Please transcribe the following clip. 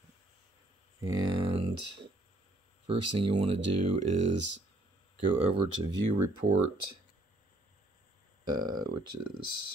And first thing you want to do is go over to view report, which is